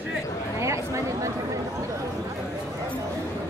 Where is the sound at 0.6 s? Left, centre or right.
Right.